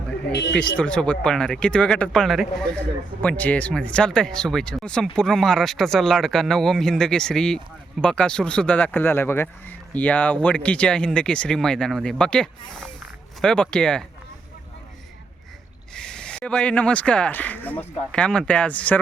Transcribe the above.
पिस्तूल सोबत पळणार आहे. किती वेळ गटात पळणार आहे? 45 मध्ये. चालतंय, शुभेच्छा. संपूर्ण महाराष्ट्राचा लाडका नवम हिंदकेसरी बकासूर सुद्धा दाखल झालाय बघा या वडकीच्या हिंदकेसरी मैदानामध्ये. बके अ बके ए बाई, नमस्कार. नमस्कार. काय म्हणताय आज? सर्व?